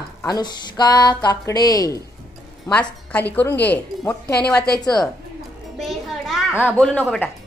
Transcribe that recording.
Anushka Kakade, mask खाली करून घे, मोठ्याने वाचायचं. बेहडा. हा, बोलू नको बेटा.